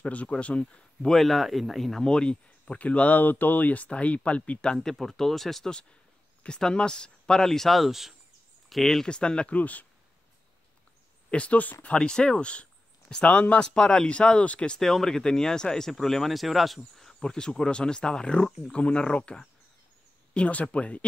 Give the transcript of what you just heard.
Pero su corazón vuela en amor y porque lo ha dado todo y está ahí palpitante por todos estos que están más paralizados que él que está en la cruz. Estos fariseos estaban más paralizados que este hombre que tenía ese problema en ese brazo, porque su corazón estaba como una roca y no se puede.